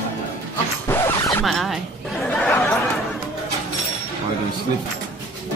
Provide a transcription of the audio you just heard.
Oh, it's in my eye. Why do you sniff?